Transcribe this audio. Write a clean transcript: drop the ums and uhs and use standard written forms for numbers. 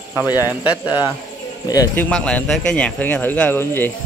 Thôi bây giờ em test, bây giờ trước mắt là em test cái nhạc thử nghe thử coi cô chú anh chị.